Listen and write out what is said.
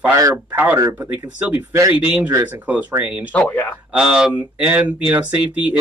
fire powder, but they can still be very dangerous in close range. Oh, yeah. And, you know, safety